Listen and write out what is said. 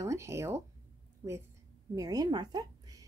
Ellen Hale with Mary and Martha.